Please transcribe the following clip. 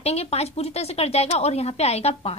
5 पूरी तरह से कट जाएगा और यहाँ पे आएगा 5।